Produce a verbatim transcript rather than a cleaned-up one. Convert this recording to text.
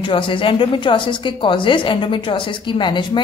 Endometriosis के causes, endometriosis की management.